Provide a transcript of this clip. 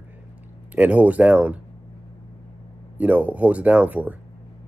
and holds down, you know, holds it down for her.